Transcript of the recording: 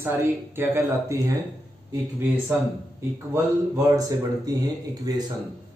सारी क्या कहलाती हैं? Equation. Equal word से बनती हैं इक्वेशन।